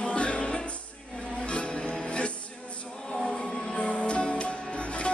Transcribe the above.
This is all we know.